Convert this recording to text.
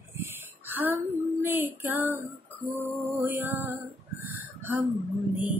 हमने क्या खोया, हमने।